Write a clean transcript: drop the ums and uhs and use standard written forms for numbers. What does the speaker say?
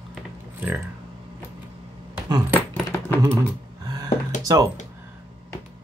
There. So,